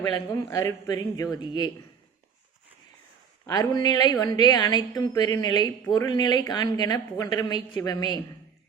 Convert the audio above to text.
விளங்கும் அருட்பெருஞ்சோதியே. அருள்நிலை ஒன்றே அனைத்தும் பெருநிலை பொருள்நிலை காண்கென புகன்றமை சிவமே.